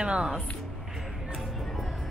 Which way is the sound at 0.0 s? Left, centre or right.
Right.